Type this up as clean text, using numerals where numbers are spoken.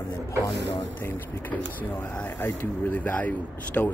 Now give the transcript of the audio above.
And pondered on things because, you know, I do really value Stoicism.